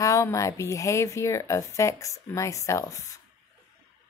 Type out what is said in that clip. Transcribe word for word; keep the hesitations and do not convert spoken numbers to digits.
How my behavior affects myself.